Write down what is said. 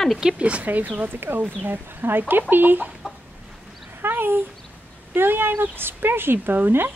Aan de kipjes geven wat ik over heb. Hi kippie. Hi. Wil jij wat sperziebonen?